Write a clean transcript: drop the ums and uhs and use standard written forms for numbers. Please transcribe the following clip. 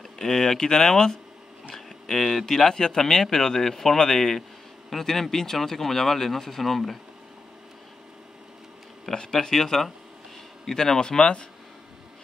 Aquí tenemos tilacias también, pero de forma de... Bueno, tienen pincho, no sé cómo llamarle, no sé su nombre. Pero es preciosa. Aquí tenemos más.